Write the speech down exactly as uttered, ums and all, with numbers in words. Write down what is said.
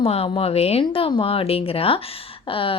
அம்மா வேண்டாம்மா அப்படிங்கிறா.